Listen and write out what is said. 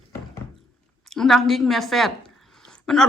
Danach nicht mehr fett. มันอ